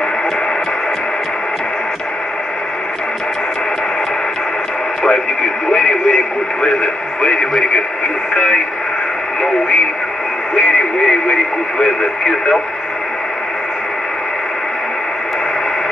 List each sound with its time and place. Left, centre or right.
5.7 s speech: centre
10.5 s radio: centre
11.8 s speech: centre